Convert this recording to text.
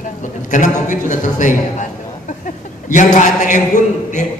Karena COVID sudah selesai. Yang KTM pun.